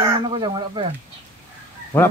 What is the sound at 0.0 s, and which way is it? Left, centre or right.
Speech, centre.